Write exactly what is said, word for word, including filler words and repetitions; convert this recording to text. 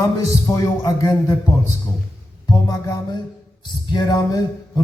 Mamy swoją agendę polską. Pomagamy, wspieramy.